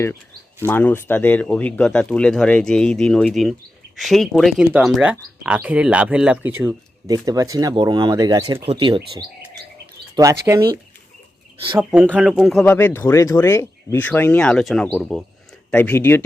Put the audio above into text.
মানুষ তাদের অভিজ্ঞতা তুলে ধরে যে এই দিন ওই দিন, সেই করে কিন্তু আমরা আখেরে লাভের লাভ কিছু দেখতে পাচ্ছি না, বরং আমাদের গাছের ক্ষতি হচ্ছে। তো আজকে আমি সব পুঙ্খানুপুঙ্খভাবে ধরে ধরে বিষয় নিয়ে আলোচনা করব, তাই ভিডিওটি।